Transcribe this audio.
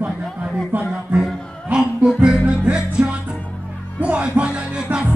Fire, the fire pit. Humble no take shot. Boy, violate.